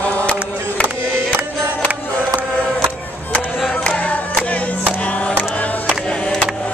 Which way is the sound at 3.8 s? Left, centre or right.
Left.